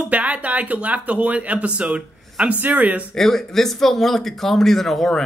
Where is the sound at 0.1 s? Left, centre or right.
Right.